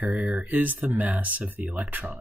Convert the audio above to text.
Carrier is the mass of the electron.